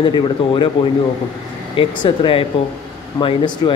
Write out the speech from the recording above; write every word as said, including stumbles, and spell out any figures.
എന്നിട്ട് ഇവിടുത്തെ ഓരോ പോയിന്റ് നോക്കും. എക്സ് എത്രയായപ്പോൾ? Minus two.